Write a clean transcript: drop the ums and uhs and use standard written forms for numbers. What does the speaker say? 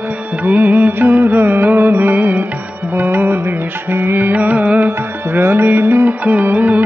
গুঞ্জরণে বলে সে আড়ালে।